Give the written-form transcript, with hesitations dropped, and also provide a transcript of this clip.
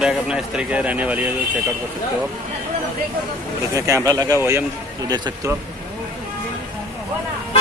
Bag अपना इस तरीके रहने वाली है, जो चेकआउट कर सकते हो आप। और इसमें कैमरा लगा है वही हम जो देख सकते हो आप।